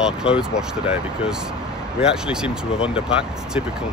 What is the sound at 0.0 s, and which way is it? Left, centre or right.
Speech, centre.